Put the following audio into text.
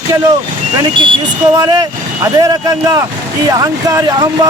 వ్యాఖ్యలు వెనక్కి తీసుకోవాలి. అదే రకంగా ఈ అహంకారి అహంభావ.